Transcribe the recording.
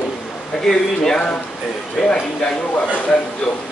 အကယ်၍များ ဘဲကဒီနာရောဂါကလည်းကြောက်။